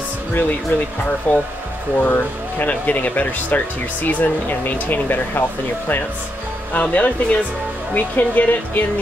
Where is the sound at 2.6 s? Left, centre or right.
Left.